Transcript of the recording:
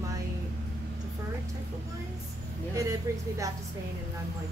My preferred type of wines. Yeah. And it brings me back to Spain, and I'm like.